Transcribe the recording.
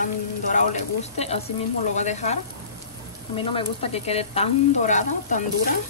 Dorado le guste, así mismo lo va a dejar. A mí no me gusta que quede tan dorada, tan dura.